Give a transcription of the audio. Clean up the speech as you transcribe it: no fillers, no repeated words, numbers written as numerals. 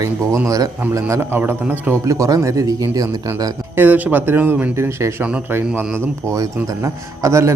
Train പോകുന്നവരെ നമ്മളെന്നാലും അവിടെ തന്നെ സ്റ്റോപ്പിൽ കുറേ നേരം ഇരിക്കേണ്ടി വന്നിട്ടുണ്ടായിരുന്നു. ഏകദേശം 10-20 മിനിറ്റിന് ശേഷമാണ് ട്രെയിൻ വന്നതും പോയതും തന്നെ. അതല്ല.